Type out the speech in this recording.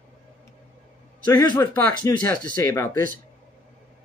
So here's what Fox News has to say about this.